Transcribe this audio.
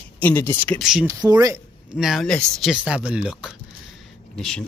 in the description for it. Now let's just have a look. Ignition.